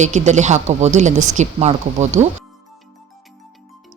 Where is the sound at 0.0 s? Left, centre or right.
Right.